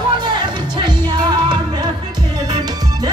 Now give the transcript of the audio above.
ለብቸኛ ለፍቅር።